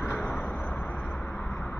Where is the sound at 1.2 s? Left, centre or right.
Centre.